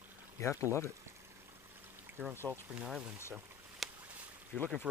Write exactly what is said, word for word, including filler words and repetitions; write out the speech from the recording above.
You have to love it here on Salt Spring Island. So if you're looking for